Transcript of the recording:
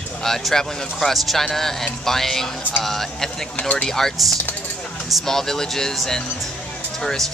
Traveling across China and buying ethnic minority arts in small villages and tourist